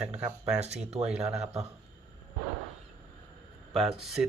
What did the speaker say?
นะครับ8 4ตัวอีกแล้วนะครับเนาะ8 4